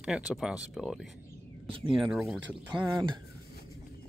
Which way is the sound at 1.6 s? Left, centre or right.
Right.